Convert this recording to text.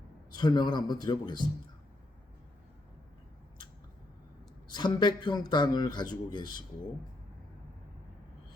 설명을 한번 드려보겠습니다. 300평 땅을 가지고 계시고